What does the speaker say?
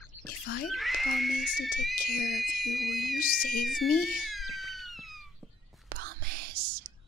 If I promise to take care of you, will you save me? Promise.